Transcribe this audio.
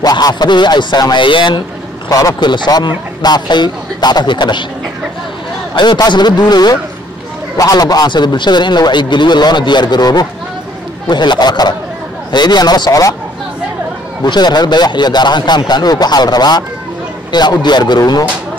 Waa xaafadihii ay sameeyeen roobabkii lasoo dhaafay daadadkii ka dhashay. Ayadoo taas laga duulayo, waxaa la go'aansaday bulshadana in la wacyigeliyo loona diyaargaroobo wixii la qaban karo. Hay-adihi nala socda, bulshada reer Dayax iyo gaar ahaan kaamkaan Og, waxaa la rabaa inaan u diyaargarowno.